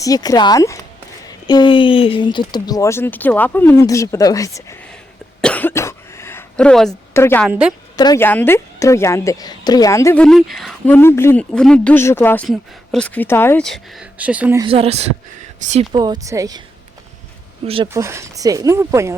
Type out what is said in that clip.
Є кран, і він тут обложений, такі лапи мені дуже подобаються. Троянди, троянди, троянди, троянди. Вони, блін, вони дуже класно розквітають. Щось вони зараз всі по цей. Вже по цей. Ну, ви поняли.